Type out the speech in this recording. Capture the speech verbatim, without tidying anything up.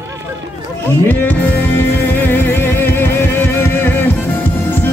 Yeah.